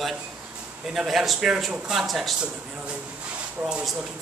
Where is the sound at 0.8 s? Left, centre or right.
Centre.